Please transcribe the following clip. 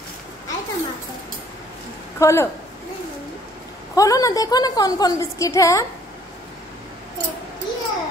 खोलो खोलो ना, देखो ना कौन कौन बिस्किट है।